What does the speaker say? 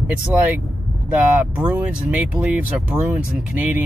It's like the Bruins and Maple Leafs or Bruins and Canadiens.